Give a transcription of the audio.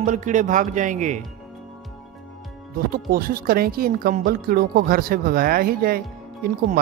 कंबल कीड़े भाग जाएंगे। दोस्तों कोशिश करें कि इन कंबल कीड़ों को घर से भगाया ही जाए, इनको।